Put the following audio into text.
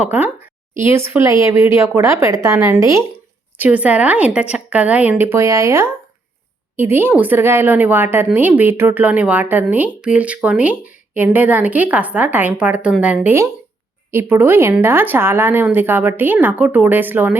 ఒక యూస్ఫుల్ అయ్యే వీడియో కూడా పెడతానండి. చూసారా ఎంత చక్కగా ఎండిపోయాయో. ఇది ఉసిరికాయలోని వాటర్ని, బీట్రూట్లోని వాటర్ని పీల్చుకొని ఎండేదానికి కాస్త టైం పడుతుందండి. ఇప్పుడు ఎండ చాలానే ఉంది కాబట్టి నాకు 2 డేస్లోనే.